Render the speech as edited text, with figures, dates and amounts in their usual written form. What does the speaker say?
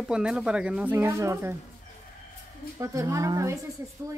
Ponerlo para que no se se va a caer. Por tu hermano que a veces estudia.